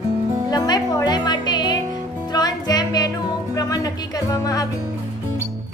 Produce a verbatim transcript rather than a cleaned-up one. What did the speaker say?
લંબાઈ પહોળાઈ માટે ત્રણ જેમ બેનું પ્રમાણ નક્કી કરવામાં આવ્યું.